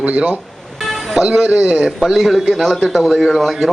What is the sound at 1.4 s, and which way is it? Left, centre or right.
Speech, right.